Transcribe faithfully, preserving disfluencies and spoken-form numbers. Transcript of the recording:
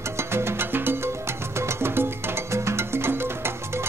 (no speech)